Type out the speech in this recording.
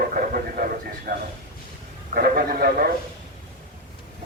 కడప జిల్లాలో చేసినాను. కడప జిల్లాలో.